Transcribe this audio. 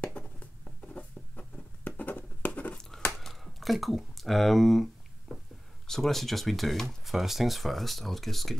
Okay, cool. So what I suggest we do, first things first, I'll just get